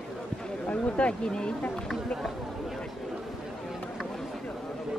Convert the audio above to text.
Ai uota kinei.